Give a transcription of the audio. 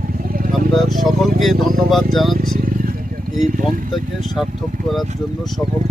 আমরা সকলকে ধন্যবাদ জানাচ্ছি এই বন্ধটাকে সার্থক করার জন্য, সফল।